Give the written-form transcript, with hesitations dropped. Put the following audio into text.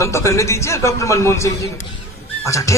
तो करने दीजिए डॉक्टर मनमोहन सिंह जी। अच्छा।